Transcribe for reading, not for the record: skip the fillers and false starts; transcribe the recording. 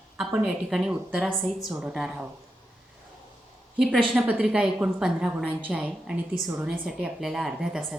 आपण या ठिकाणी उत्तरासहित सोडवणार आहोत. ही प्रश्नपत्रिका एकूण 15 गुणांची आहे आणि ती सोडवण्यासाठी आपल्याला अर्ध्या तासाचा.